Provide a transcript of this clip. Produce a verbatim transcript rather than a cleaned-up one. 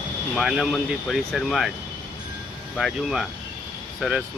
માનવ મંદિર પરિસરમાં જ બાજુમાં સરસ.